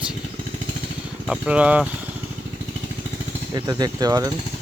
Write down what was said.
আপনারা এটা দেখতে পারেন।